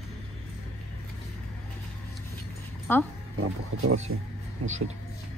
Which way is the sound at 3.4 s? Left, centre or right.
Right.